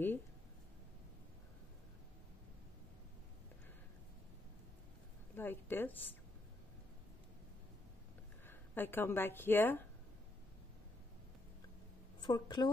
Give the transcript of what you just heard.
Like this. I come back here. For close.